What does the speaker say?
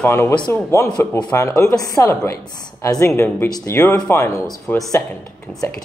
Final whistle, one football fan over-celebrates as England reach the Euro finals for a second consecutive.